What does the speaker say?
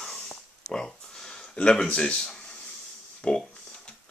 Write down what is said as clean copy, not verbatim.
Well, elevenses, but.